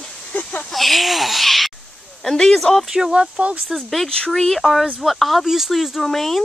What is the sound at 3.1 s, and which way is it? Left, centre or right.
Speech, centre.